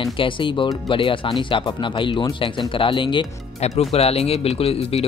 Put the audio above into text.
And कैसे ही बहुत बड़े आसानी से आप अपना भाई लोन सैंक्शन करा लेंगे, अप्रूव करा लेंगे। बिल्कुल इस वीडियो।